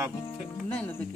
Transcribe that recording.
भूत थे। नहीं ना।